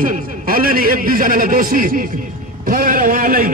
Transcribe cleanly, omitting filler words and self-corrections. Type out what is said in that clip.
Already एक दुईजनालाई दोषी ठहराएर उहाँहरूलाई।